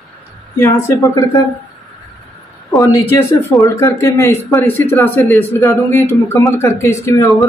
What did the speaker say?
यहाँ से पकड़कर और नीचे से फोल्ड करके मैं इस पर इसी तरह से लेस लगा दूंगी। तो मुकम्मल करके इसकी मैं ओवर।